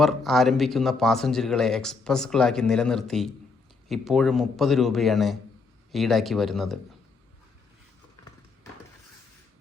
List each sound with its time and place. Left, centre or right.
0.0 s speech: centre